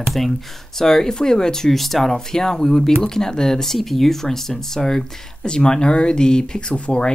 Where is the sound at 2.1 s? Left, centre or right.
Centre.